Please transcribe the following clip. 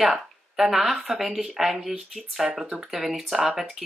Ja, danach verwende ich eigentlich die zwei Produkte, wenn ich zur Arbeit gehe.